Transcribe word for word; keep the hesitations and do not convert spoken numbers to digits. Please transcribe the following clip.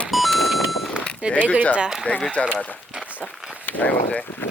네, 네 글자. 네 글자로 하자. 알았어. 자기 먼저 해.